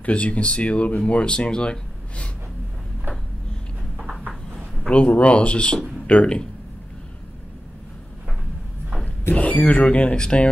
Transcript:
Because you can see a little bit more, it seems like. But overall, it's just dirty. Huge organic stain.